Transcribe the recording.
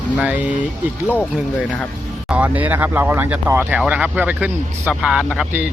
ในอีกโลกหนึ่งเลยนะครับ ตอนนี้นะครับเรากำลังจะต่อแถวนะครับ เพื่อไปขึ้นสะพานนะครับที่